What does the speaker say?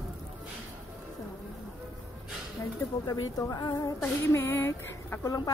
So, nandito po kami dito. Ah, tahimik. Ako lang pa.